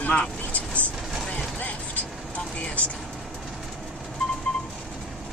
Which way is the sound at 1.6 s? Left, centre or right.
Left.